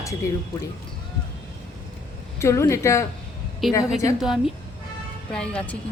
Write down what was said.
গাছেদের উপরে। চলুন এটা এইভাবে কিন্তু আমি প্রায় গাছে।